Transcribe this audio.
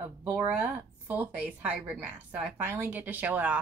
Voraa full face hybrid mask. So I finally get to show it off.